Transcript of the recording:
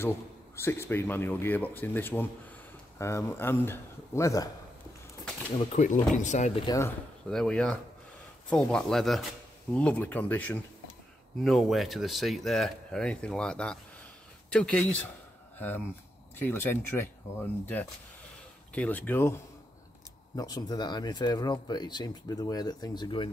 6-speed manual gearbox in this one, and leather. Have a quick look inside the car. So there we are, full black leather, lovely condition, no wear to the seat there or anything like that. Two keys, keyless entry and keyless go. Not something that I'm in favour of, but it seems to be the way that things are going.